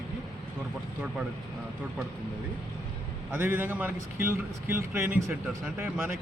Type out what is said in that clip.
తోడ్పడుతుంది అది. అదేవిధంగా మనకి skill training centres అంటే మనకి.